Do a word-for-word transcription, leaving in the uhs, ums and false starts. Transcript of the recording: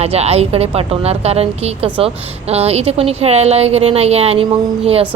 माझ्या आईकडे पाठवणार, कारण की कसं इथे कोणी खेळायला वगैरे नाही आहे आणि मग हे असं.